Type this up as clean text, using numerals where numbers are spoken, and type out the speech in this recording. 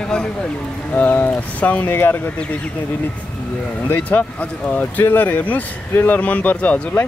साउन 11 गतेदेखि चाहिँ रिलिज हुँदैछ। ट्रेलर हेर्नुहोस्, ट्रेलर मनपर्छ हजुरलाई।